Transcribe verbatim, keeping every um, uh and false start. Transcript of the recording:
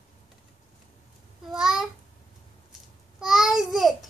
What, what is it?